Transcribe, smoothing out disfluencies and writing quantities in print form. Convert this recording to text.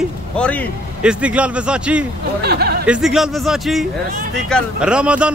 Hori. Istiklal Versace. Hori. Istiklal Versace. Istiklal. Ramadan.